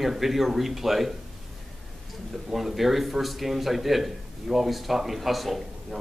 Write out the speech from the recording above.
At video replay, one of the very first games I did, you always taught me hustle.